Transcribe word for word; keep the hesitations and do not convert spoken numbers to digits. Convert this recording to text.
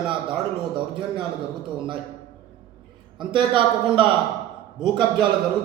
దాడులు, దౌర్జన్యాలు జరుగుతూ ఉన్నాయి. అంతేకాకుండా భూ కబ్జాలు జరుగుతూ.